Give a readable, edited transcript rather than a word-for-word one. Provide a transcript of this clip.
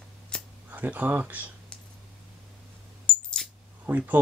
And it locks. When you pull